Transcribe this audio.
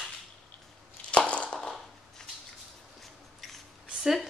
Sit.